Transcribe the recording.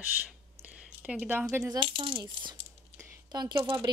Tenho que dar uma organização nisso. Então aqui eu vou abrir.